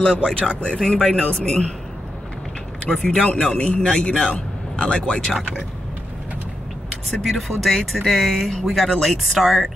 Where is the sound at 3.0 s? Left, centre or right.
Centre.